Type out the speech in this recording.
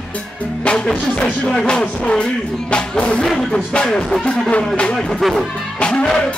Okay, she said she like her slow and easy. Well, the music is fast, but you can do it how you like to do it. You ready?